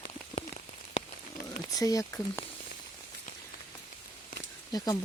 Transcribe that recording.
Це як.